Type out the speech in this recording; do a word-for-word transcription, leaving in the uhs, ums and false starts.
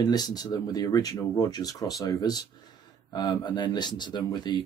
Listen to them with the original Rogers crossovers, um, and then listen to them with the